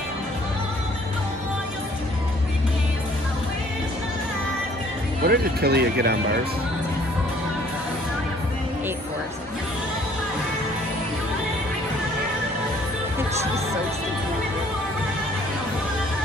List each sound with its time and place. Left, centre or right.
5.2 s speech: right